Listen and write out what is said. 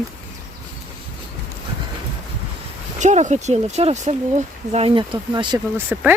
Вчора хотіли, вчора все було зайнято. Наші велосипеди.